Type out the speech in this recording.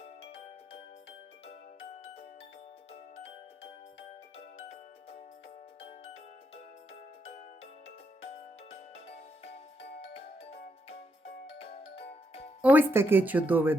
Ось таке чудове.